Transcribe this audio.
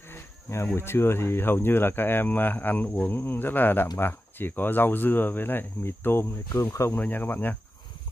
Buổi trưa thì hầu như là các em ăn uống rất là đạm bạc, chỉ có rau dưa với lại mì tôm với cơm không thôi nha các bạn nhé.